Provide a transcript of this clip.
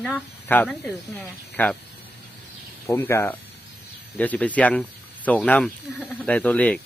เนาะ ครับ มันถือแน่ ครับ ผมก็เดี๋ยวสิไปเสี่ยงโชคนำ ได้ตัวเลข